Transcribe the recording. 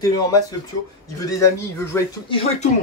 En masse le ptio, il veut des amis, il veut jouer avec tout, il joue avec tout le monde.